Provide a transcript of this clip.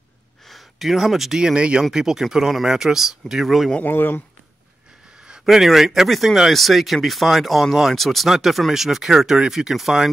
Do you know how much DNA young people can put on a mattress? Do you really want one of them? But at any rate, everything that I say can be found online, so it's not defamation of character if you can find